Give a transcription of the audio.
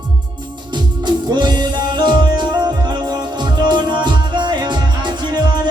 કોઈ દાડો એવો કડવો કોટો ના લાગે એવા આશીર્વાદ.